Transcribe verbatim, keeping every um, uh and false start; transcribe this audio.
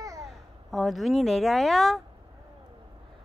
어, 눈이 내려요?